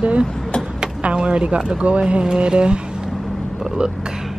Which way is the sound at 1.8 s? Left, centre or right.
Right.